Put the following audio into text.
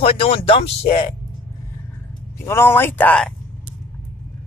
Quit doing dumb shit. People don't like that.